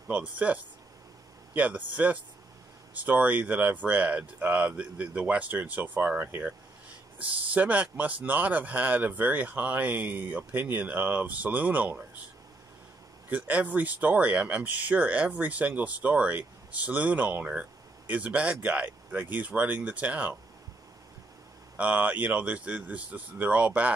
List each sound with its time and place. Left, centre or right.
0.1 s speech: centre
13.3 s speech: centre
21.7 s speech: centre